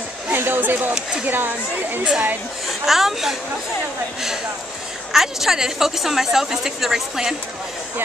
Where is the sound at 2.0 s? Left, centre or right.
Right.